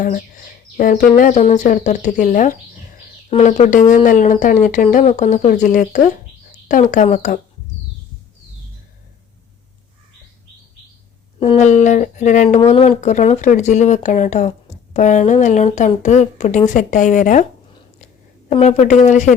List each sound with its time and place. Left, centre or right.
0.0 s speech: left
11.3 s a woman's voice: left